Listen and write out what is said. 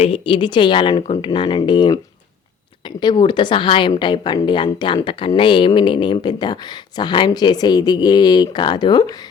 ఇది చేయాలనుకుంటున్నానండి. అంటే ఉడత సహాయం టైప్ అండి, అంతే. అంతకన్నా ఏమి నేనేం పెద్ద సహాయం చేసే ఇది కాదు.